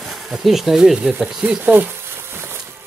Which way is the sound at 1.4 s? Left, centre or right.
Right.